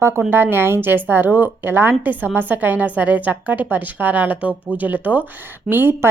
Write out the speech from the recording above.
తప్పకుండా న్యాయం చేస్తారు. ఎలాంటి సమస్యకైనా సరే చక్కటి పరిష్కారాలతో, పూజలతో మీ.